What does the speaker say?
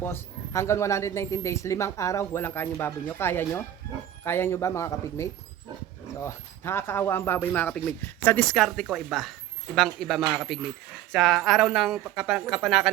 Tapos hanggang 119 days, 5 araw, walang kain yung baboy nyo. Kaya nyo? Kaya nyo ba, mga kapigmate? So, nakakaawa ang baboy, mga kapigmate. Sa diskarte ko, iba. Ibang iba, mga kapigmate. Sa araw ng kapanakan.